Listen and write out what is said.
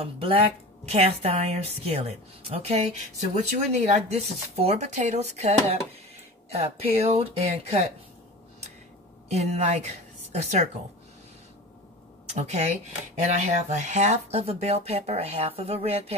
Black cast iron skillet. Okay, so what you would need, this is 4 potatoes cut up, peeled and cut in like a circle. Okay, and I have a half of a bell pepper, a half of a red pepper.